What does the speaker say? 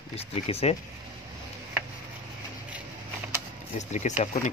इस तरीके से आपको।